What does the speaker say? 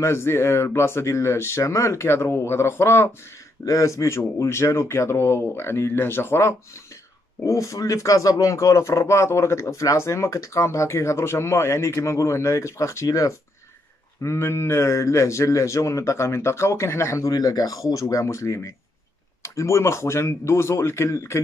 البلاصة ديال الشمال كيهضروا هضره أخرى سميتو، والجنوب كيهضروا يعني لهجه أخرى، وفي اللي في كازابلانكا ولا في الرباط ولا في العاصمة كتلقاهم بحال كيهضروا تما، يعني كيما نقولوا هنايا كتبقى اختلاف من لهجه للهجه ومن منطقة لمنطقه، ولكن حنا الحمد لله كاع خوت وكاع مسلمين. المهم الخوت ندوزو.